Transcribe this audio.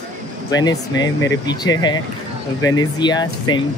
Venice में। मेरे पीछे है वेनेजिया सेंट।